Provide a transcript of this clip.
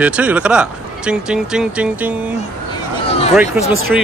Here too, look at that. Ding, ding, ding, ding, ding. Great Christmas tree.